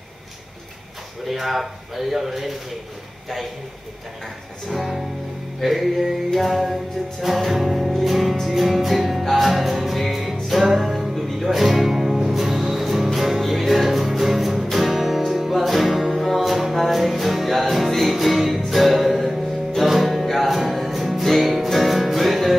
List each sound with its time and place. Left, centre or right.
1.3 s speech: centre
4.6 s speech: centre
5.6 s music: centre